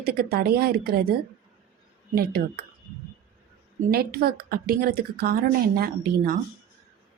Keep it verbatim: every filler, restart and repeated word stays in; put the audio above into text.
இதுக்கு தடையாக இருக்கிறது நெட்வொர்க். நெட்வொர்க் அப்படிங்கிறதுக்கு காரணம் என்ன அப்படின்னா.